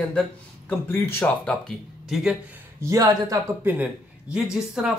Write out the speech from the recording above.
अंदर complete shaft आपकी, ठीक है। ये आ जाता है आपका पिनियन। ये जिस तरह।